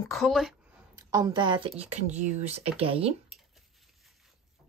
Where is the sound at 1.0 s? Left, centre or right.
Centre.